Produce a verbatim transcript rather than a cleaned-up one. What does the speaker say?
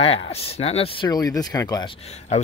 Glass, not necessarily this kind of glass. I was